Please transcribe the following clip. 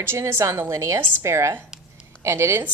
Origin is on the linea aspera, and it